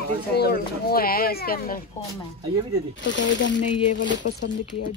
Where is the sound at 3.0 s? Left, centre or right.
Left.